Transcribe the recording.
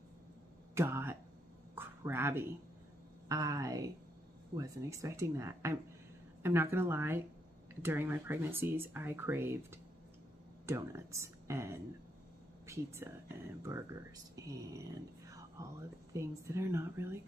Got crabby. I wasn't expecting that. I'm not gonna lie, during my pregnancies, I craved donuts and pizza and burgers and all of the things that are not really